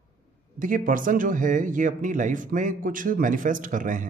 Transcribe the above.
देखिए, पर्सन जो है ये अपनी लाइफ में कुछ मैनिफेस्ट कर रहे हैं।